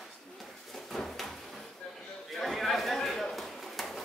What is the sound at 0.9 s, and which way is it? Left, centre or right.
Drawer open or close, centre.